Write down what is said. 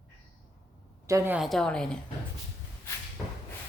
เจ้าเนี่ยเจ้าอะไรเนี่ย